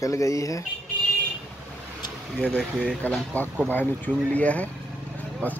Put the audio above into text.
निकल गई है। ये देखिए, कलाम पाक को भाई ने चूम लिया है। बस।